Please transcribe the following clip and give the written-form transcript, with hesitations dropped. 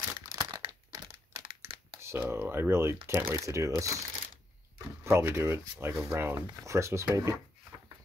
So I really can't wait to do this. Probably do it like around Christmas maybe.